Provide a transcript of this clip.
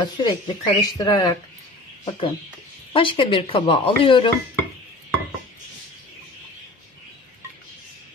Sürekli karıştırarak bakın başka bir kaba alıyorum.